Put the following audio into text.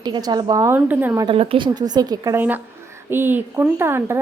చాలా బాగుంటుంది అనమాట లొకేషన్ చూసేకి ఎక్కడైనా. ఈ కుంట అంటారు.